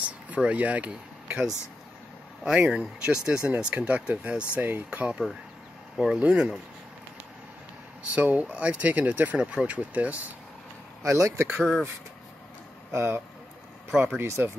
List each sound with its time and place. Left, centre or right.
0.0 s speech: centre
8.1 s speech: right
11.0 s speech: right
12.9 s speech: right
13.8 s speech: right
14.2 s speech: right